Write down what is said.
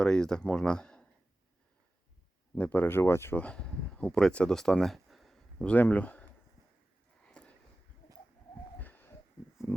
Переїздах можна не переживати, що упреться, достане в землю.